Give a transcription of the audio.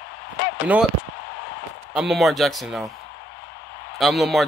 You know what? I'm Lamar Jackson now. I'm Lamar.